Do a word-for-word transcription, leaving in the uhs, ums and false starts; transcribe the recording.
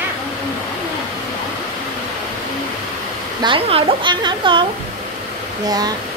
Đợi hồi đút ăn hả cô? Dạ.